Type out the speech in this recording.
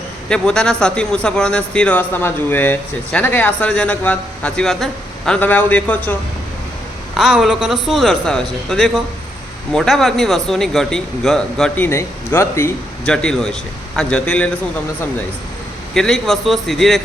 તે પોતાના સાથી મુસાફરોને સ્થિર અવસ્થામાં જુએ છે. છે ને કંઈ આશ્ચર્યજનક વાત? સાચી વાત ને? અને તમે આવું દેખો જ છો. આ અવલોકનો શું દર્શાવે છે? તો દેખો, મોટાભાગની વસ્તુઓની ગતિ નહીં, ગતિ જટિલ હોય છે. આ જટિલ એટલે શું, તમને સમજાવીશ. કેટલીક વસ્તુઓ સીધી રેખા.